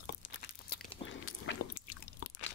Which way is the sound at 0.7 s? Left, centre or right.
Left.